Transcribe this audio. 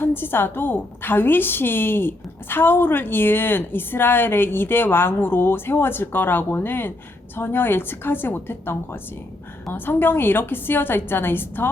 선지자도 다윗이 사울을 이은 이스라엘의 2대 왕으로 세워질 거라고는 전혀 예측하지 못했던 거지. 성경에 이렇게 쓰여져 있잖아, 이스터.